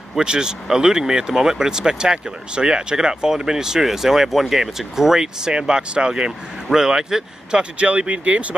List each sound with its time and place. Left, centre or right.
0.2 s speech: centre
7.8 s speech: right